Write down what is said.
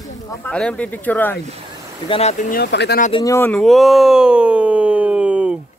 Ano yung pipicturean? Tignan natin yun, pakita natin yun. Wow!